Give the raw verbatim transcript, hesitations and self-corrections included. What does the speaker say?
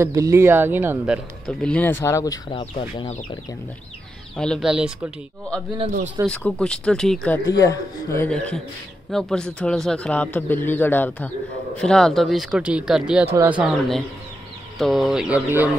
बिल्ली आ गई ना अंदर, तो बिल्ली ने सारा कुछ ख़राब कर देना पकड़ के अंदर। मतलब पहले इसको ठीक, तो अभी ना दोस्तों इसको कुछ तो ठीक कर दिया। ये देखें ना, ऊपर से थोड़ा सा ख़राब था, बिल्ली का डर था। फ़िलहाल तो अभी इसको ठीक कर दिया थोड़ा सा हमने। तो अभी ये।